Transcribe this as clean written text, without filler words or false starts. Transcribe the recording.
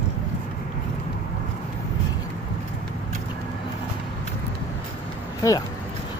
Yeah.